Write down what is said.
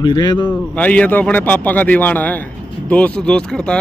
तो भाई ये तो अपने पापा का दीवाना है, दोस्त दोस्त करता है।